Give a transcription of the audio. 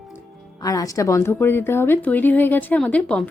আর আঁচটা বন্ধ করে দিতে হবে। তৈরি হয়ে গেছে আমাদের পমফ্রেট।